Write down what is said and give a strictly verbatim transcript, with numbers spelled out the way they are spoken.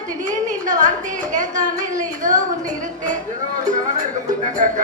திடீர்னு இந்த வார்த்தையை கேட்காம இதுல ஏதோ ஒண்ணு இருக்கு. ஏதோ ஒரு விவரம் இருக்க முடியும்.